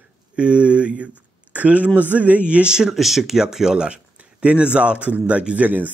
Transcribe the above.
Kırmızı ve yeşil ışık yakıyorlar. Deniz altında güzel insan.